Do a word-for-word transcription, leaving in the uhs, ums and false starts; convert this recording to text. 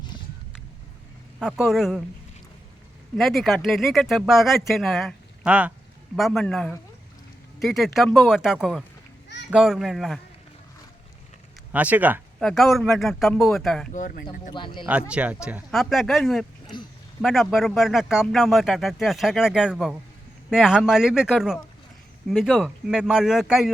Acore नदी काटले नाही का, तर बागायचे ना. हां. बामण तिथे तंबू होता को गव्हर्नमेंटला. असे का? गव्हर्नमेंटला तंबू होता. अच्छा अच्छा. आपल्या गज मना बरोबर ना काम ना मत आता त्या सगळ्या गॅस भाऊ मी हमाली बी करू मी जो मी मला काही.